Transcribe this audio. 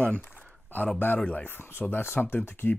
Out of battery life. So that's something to keep